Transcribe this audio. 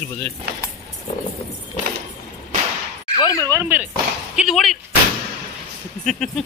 வரும் பேரு, வரும் பேரு. இது ஓடி.